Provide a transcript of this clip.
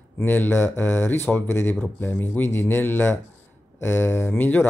nel risolvere dei problemi, quindi nel migliorare.